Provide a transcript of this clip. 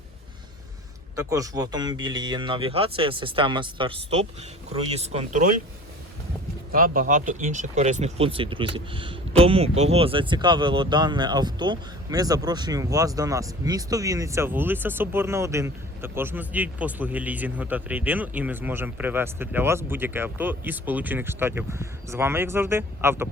Також в автомобілі є навігація, система старт-стоп, круїз-контроль та багато інших корисних функцій, друзі. Тому, кого зацікавило дане авто, ми запрошуємо вас до нас. Місто Вінниця, вулиця Соборна, 1. Також у нас діють послуги лізінгу та трейдину, і ми зможемо привезти для вас будь-яке авто із Сполучених Штатів. З вами, як завжди, Авто.